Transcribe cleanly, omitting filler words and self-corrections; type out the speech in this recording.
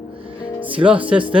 Silah sesleri.